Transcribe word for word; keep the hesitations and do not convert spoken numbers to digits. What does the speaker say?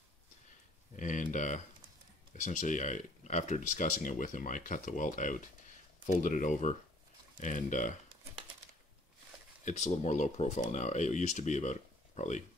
And uh, essentially, I, after discussing it with him, I cut the welt out, folded it over, and uh, it's a little more low profile now. It used to be about probably